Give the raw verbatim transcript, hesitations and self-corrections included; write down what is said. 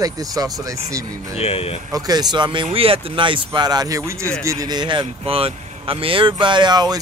Take this off so they see me, man. Yeah, yeah. Okay, so I mean, we at the nice spot out here. We just Yeah. getting in, having fun. I mean, everybody always.